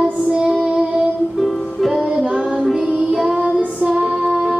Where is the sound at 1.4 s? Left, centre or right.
Centre.